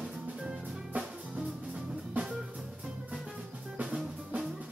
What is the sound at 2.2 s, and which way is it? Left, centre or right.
Music, right.